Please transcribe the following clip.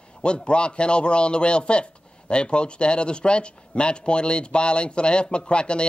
With Brock Hanover on the rail fifth. They approach the head of the stretch. Match Point leads by a length and a half. McCracken the